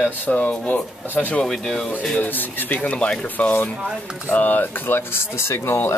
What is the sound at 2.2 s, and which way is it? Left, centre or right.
Speech, left.